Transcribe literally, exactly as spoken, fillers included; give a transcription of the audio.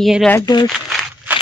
ये red bird.